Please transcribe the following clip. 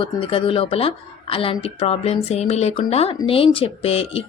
పోతుంది కదా లోపల. అలాంటి ప్రాబ్లమ్స్ ఏమీ లేకుండా నేను చెప్పే ఈ